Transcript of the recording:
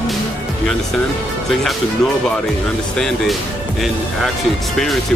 You understand? So you have to know about it, understand it, and actually experience it.